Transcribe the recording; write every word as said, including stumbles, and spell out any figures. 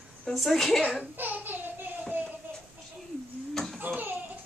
Best I can.